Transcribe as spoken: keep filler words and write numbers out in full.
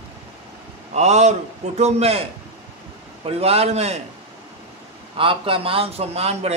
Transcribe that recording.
और कुटुंब में, परिवार में आपका मान सम्मान बढ़े।